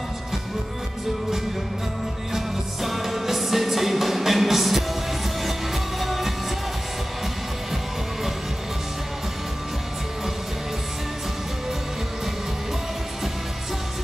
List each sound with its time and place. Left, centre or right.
2.3 s music: centre
5.9 s music: centre